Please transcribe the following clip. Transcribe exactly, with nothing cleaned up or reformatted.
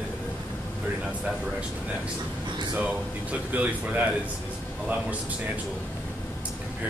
and then thirty knots that direction the next. So the applicability for that is, is a lot more substantial compared.